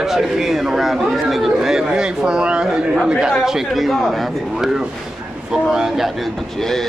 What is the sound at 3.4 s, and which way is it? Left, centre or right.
Speech, centre.